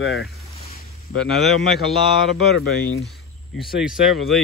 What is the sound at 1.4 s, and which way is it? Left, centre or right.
Speech, centre.